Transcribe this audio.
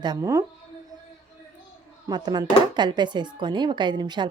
మొత్తం అంతా కలిపేసేసుకొని ఒక 5 నిమిషాల.